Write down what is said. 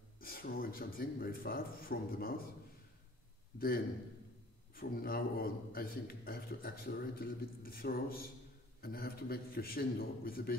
Throwing something very far from the mouth. Then from now on, I think I have to accelerate a little bit the throws, and I have to make crescendo with the bass.